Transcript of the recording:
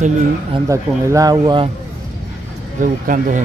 Eli anda con el agua, rebuscando.